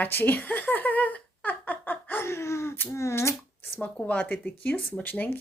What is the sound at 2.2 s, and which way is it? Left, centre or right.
Speech, left.